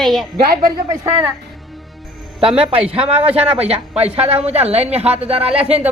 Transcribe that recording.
યાર. ગાય પરી તો પૈસા ના. તમે પૈસા માંગો છો ના પૈસા પૈસા તો હું ત્યાં લઈને મેં 7,000 આલ્યા છે ને.